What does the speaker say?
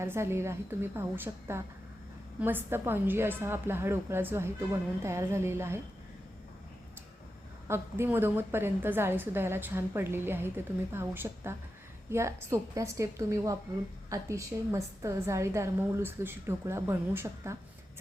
झालेला आहे. तुम्ही पाहू शकता, मस्त पॉंजी असा आपला हा ढोकळा जो आहे तो बनवून तयार झालेला आहे. अगदी मधोमधपर्यंत जाळीसुद्धा याला छान पडलेली आहे, ते तुम्ही पाहू शकता. या सोप्या स्टेप तुम्ही वापरून अतिशय मस्त जाळीदार मऊ लुसलुशीत ढोकळा बनवू शकता.